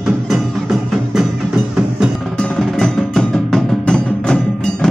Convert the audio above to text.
(no speech)